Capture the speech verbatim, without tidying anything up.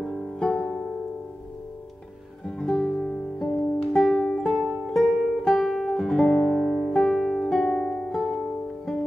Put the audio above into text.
(no speech)